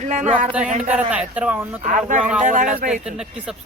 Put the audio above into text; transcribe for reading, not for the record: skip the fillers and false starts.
ब्लॉगचा end करत आहे. तर भावांनो, तुम्हाला ब्लॉग आवडला असेल तर नक्की.